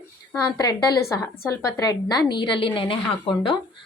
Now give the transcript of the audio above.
ಥ್ರೆಡ್ಡಲ್ಲೂ ಸಹ ಸ್ವಲ್ಪ ಥ್ರೆಡ್ನ ನೀರಲ್ಲಿ ನೆನೆ ಹಾಕ್ಕೊಂಡು.